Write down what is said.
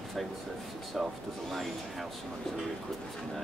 The table surface itself does allow you to house some auxiliary equipment in there.